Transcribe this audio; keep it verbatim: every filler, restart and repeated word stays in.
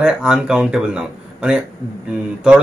হয় uncountable noun, মানে তরল।